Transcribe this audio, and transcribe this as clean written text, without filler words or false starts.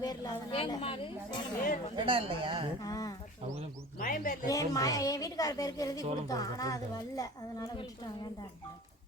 பேர்ல, அதனால. இடம் இல்லையா? என் வீட்டுக்கார பேருக்கு எழுதி கொடுத்தோம், ஆனா அது வரல, அதனால விட்டுட்டோம், வேண்டாம்.